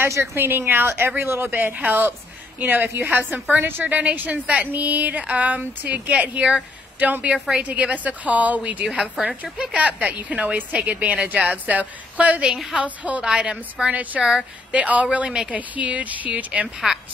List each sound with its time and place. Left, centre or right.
0.0 s a woman's voice: right
1.7 s a woman's voice: right
13.2 s a woman's voice: centre
16.6 s a woman's voice: centre